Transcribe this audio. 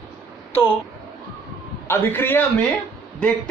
तो अभिक्रिया में देखते।